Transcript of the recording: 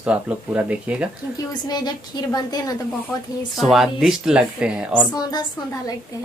तो आप लोग पूरा देखिएगा, क्योंकि उसमें जब खीर बनते हैं ना तो बहुत ही स्वादिष्ट लगते हैं और सौंधा सौंधा लगते हैं।